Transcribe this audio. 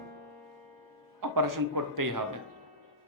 Operation করতেই হবে।